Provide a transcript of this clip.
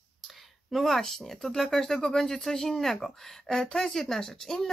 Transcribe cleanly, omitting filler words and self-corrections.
No właśnie, to dla każdego będzie coś innego. To jest jedna rzecz. Inna